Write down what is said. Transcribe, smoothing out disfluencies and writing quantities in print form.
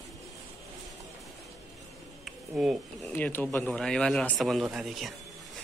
वो ये तो बंद हो रहा है, ये वाला रास्ता बंद हो रहा है देखिए।